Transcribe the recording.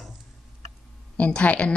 And tie a